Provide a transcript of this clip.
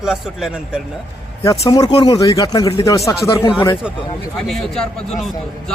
Class सुटल्यानंतर. यात समोर कोण कोण होतं? ही घटना घडली त्यावेळेस साक्षीदार कोण कोण आहे? होतो. आम्ही 4-5 जण होतो.